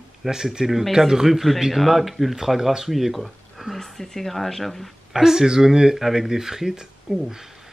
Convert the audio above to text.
Là, c'était le quadruple Big Mac ultra grassouillé, quoi. Mais c'était gras, j'avoue. Assaisonné avec des frites. Ouf.